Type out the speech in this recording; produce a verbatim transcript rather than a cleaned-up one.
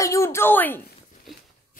Are you doing?